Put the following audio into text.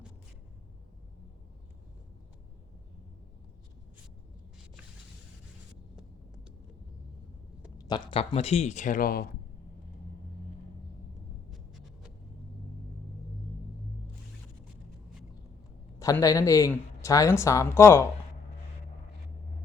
ตัดกลับมาที่แครอล ทันใดนั้นเองชายทั้งสามก็